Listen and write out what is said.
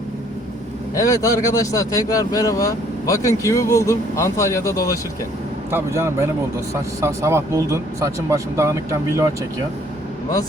Evet arkadaşlar, tekrar merhaba. Bakın kimi buldum Antalya'da dolaşırken. Tabii canım, beni buldun. Sabah buldun. Saçın başım dağınıkken vlog çekiyorsun. Nasıl?